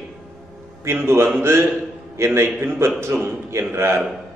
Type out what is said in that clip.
பின்பு வந்து என்னை பின்பற்றும் என்றார்.